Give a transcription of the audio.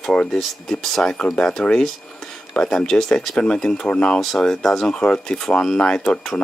For these DeepCycle batteries, but I'm just experimenting for now, so it doesn't hurt if one night or two